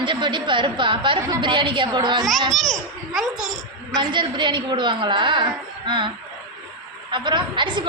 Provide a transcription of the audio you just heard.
மஞ்சப்பொடி பருப்பா? பருப்பு பிரியாணிக்கா போடுவாங்க? மஞ்சள் பிரியாணிக்கு போடுவாங்களா? ஆ, அப்புறம் அரிசி.